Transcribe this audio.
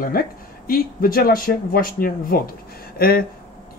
I wydziela się właśnie wodór.